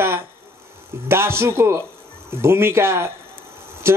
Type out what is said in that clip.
दासुको भूमिका।